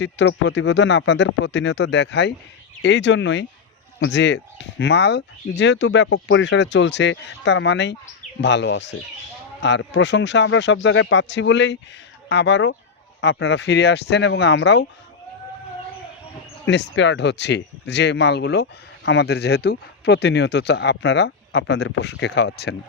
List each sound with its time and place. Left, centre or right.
0.0 s speech: left
16.6 s speech: left